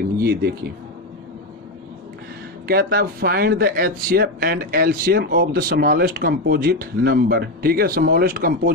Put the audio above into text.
ये देखिए, कहता है find the HCF and LCM of the smallest composite number. ठीक है, स्मॉलेस्ट कंपोजिट।